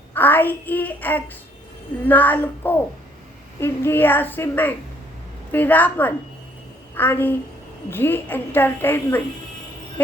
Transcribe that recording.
IEX, NALCO, India cement, Piramal आणि Zee entertainment.